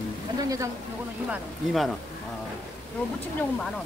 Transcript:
간장게장 요거는 2만 원. 2만 원. 아. 요거 무침용은 10,000원.